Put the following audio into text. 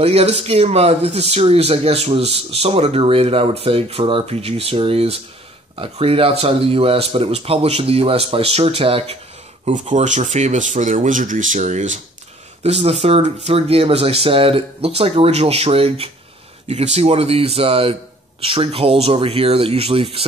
But yeah, this game, this series, I guess, was somewhat underrated, I would think, for an RPG series. Created outside of the U.S., but it was published in the U.S. by Sirtex, who, of course, are famous for their Wizardry series. This is the third game, as I said. It looks like original shrink. You can see one of these shrink holes over here that usually